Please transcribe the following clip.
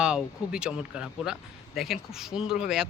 খুবই চমৎকার আপুরা, দেখেন খুব সুন্দরভাবে।